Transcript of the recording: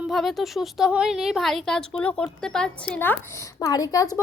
ভাবে তো সুস্থ হইনি, ভারী কাজগুলো করতে পারছি না। ভারী কাজ।